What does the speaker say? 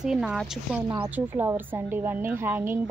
నాచు ఫ్లవర్స్ అండి. ఇవన్నీ హ్యాంగింగ్.